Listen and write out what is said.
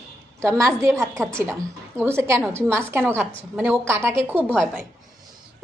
তো আমি মাছ দিয়ে ভাত খাচ্ছিলাম। ও বলছে কেন তুমি মাছ কেন খাচ্ছ, মানে ও কাটাকে খুব ভয় পায়।